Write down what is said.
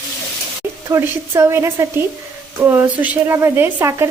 थोडीशी चव येण्यासाठी सुशेलामध्ये साखर.